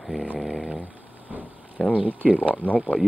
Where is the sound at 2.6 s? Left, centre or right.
Right.